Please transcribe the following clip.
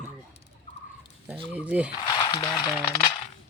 তাই এই যে বাদাম।